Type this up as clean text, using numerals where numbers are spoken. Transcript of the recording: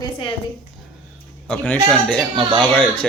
ఒక నిమిషం అండి, మా బాబాయ్ వచ్చాడు.